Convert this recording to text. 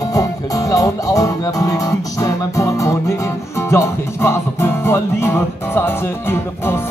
Funkelnd blauen Augen erblickten schnell mein Portemonnaie. Doch ich war so blind vor Liebe, zahlte ihre Brust.